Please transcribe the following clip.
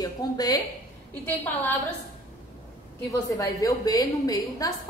Com B, e tem palavras que você vai ver o B no meio das